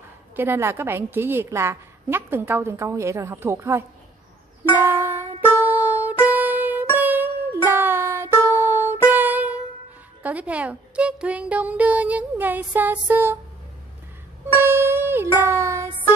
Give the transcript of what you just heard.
Cho nên là các bạn chỉ việc là ngắt từng câu từng câu vậy rồi học thuộc thôi. La do re mi la do re. Câu tiếp theo, chiếc thuyền đông đưa những ngày xa xưa. Mi la si.